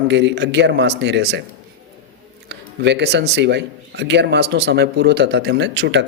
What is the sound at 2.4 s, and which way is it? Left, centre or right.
Speech, right.